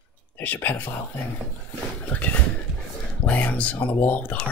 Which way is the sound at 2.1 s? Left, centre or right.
Centre.